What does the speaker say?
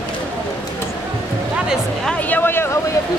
That is, yɛwɔ yɛ.